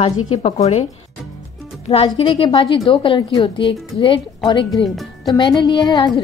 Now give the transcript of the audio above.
भाजी के पकौड़े। राजगिरे की भाजी दो कलर की होती है, एक रेड और एक ग्रीन। तो मैंने लिया है आज।